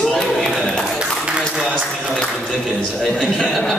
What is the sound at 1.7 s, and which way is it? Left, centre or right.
A man's voice, centre.